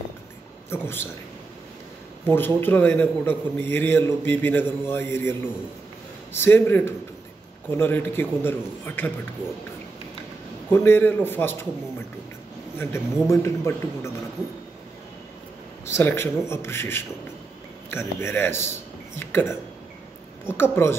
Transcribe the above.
ఉంటుంది. ఒక్కొక్కసారి 3 సంవత్సరాలు అయినా కూడా కొన్ని ఏరియాల్లో, బీబీ నగర్ ఆ ఏరియాల్లో సేమ్ రేట్ ఉంటుంది. కొన్న రేటుకి కొందరు అట్లా పెట్టుకుంటారు. కొన్ని ఏరియాల్లో ఫాస్ట్గా మూమెంట్ ఉంటుంది. అంటే మూమెంట్ని బట్టి కూడా మనకు సెలక్షను, అప్రిషియేషన్ ఉంటుంది. కానీ వేరాస్ ఇక్కడ ఒక ప్రాజెక్ట్.